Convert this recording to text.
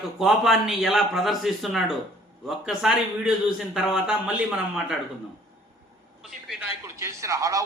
కోపాన్ని ఎలా ప్రదర్శిస్తున్నాడో ఒక్కసారి వీడియో చూసిన తర్వాత మళ్ళీ మనం మాట్లాడుకుందాం. వైసీపీ నాయకులు చేసిన.